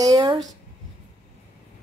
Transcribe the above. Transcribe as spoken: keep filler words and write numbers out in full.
Theirs.